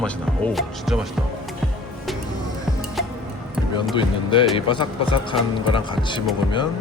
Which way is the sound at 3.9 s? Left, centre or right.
Centre.